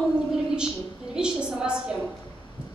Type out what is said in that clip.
Не первичный, первична сама схема.